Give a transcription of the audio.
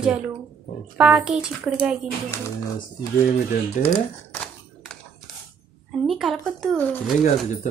గింజలు, పాకే చిక్కుడుకాయ గింజలు. ఇదేమిటంటే అన్నీ కలపద్దు. ఏం కాదు చెప్తా.